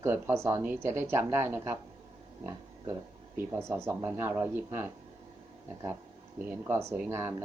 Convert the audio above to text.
เกิดพศนี้จะได้จำได้นะครับ นะเกิดปีพศ 2525 นะครับเหรียญก็สวยงาม